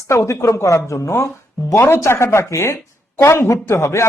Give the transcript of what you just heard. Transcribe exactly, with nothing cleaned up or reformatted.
অতিক্রম করার জন্য বড় চাকাটাকে কম ঘুরতে হবে।